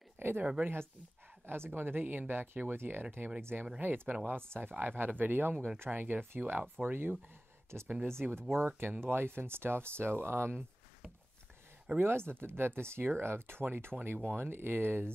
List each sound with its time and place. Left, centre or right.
0.2 s a sound: right
1.4 s speech: right
12.0 s speech: right